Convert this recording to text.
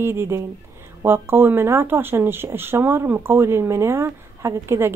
ديدان، وهتقوي مناعته عشان الشمر مقوي للمناعه، حاجة كده.